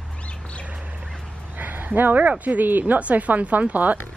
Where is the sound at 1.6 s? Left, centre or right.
Right.